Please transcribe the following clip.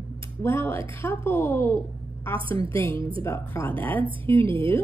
Well, a couple awesome things about crawdads, who knew?